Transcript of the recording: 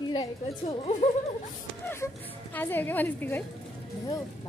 रहेको छु। आज हो कि मनिष है?